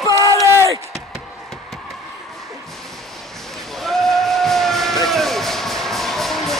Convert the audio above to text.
Panic!